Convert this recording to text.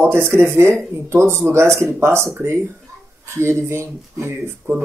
Volta a escrever em todos os lugares que ele passa, creio, que ele vem e quando.